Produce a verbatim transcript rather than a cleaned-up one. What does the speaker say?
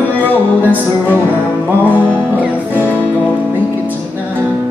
Road, that's the road I'm on, but I think I'm gonna make it tonight.